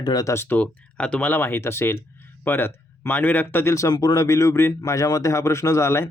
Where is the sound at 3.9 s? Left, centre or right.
Left.